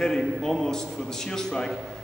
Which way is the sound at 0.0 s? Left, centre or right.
Centre.